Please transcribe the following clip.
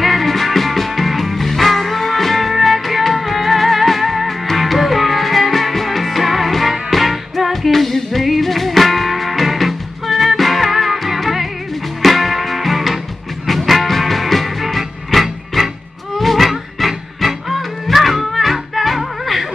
It. I don't wanna wreck your world. Ooh, let me put some rock in it, baby. Let me rock you, baby. Ooh, oh no, I don't.